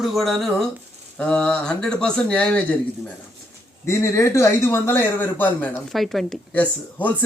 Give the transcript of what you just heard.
ఇప్పుడు కూడాను 100% న్యాయమే జరిగింది మేడం. దీని రేటు 520 రూపాయలు madam. 520. Yes, wholesale.